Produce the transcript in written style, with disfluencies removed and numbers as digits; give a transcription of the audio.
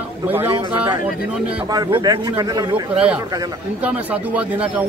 महिलाओं का और जिन्होंने योग गुरु ने हमको योग कराया, उनका मैं साधुवाद देना चाहूँगा।